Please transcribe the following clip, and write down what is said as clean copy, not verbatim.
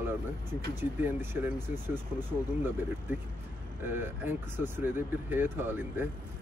Çünkü ciddi endişelerimizin söz konusu olduğunu da belirttik. En kısa sürede bir heyet halinde.